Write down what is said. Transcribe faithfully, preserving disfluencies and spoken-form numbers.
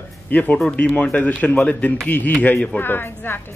ये photo demonetisation वाले दिन की ही है ये फोटो। हाँ, एग्जैक्टली।